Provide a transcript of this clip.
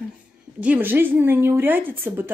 Дим, жизненная неурядица,